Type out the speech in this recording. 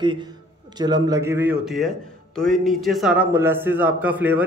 की चिलम लगी हुई होती है, तो ये नीचे सारा मोलासेस आपका फ्लेवर।